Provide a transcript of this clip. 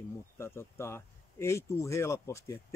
Mutta ei tuu helposti.